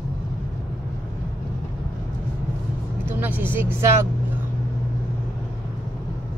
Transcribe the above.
Ito na si Zigzag.